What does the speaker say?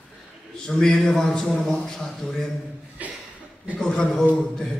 Chumi ni avang chuan amah thlah turin i kohhran ho te.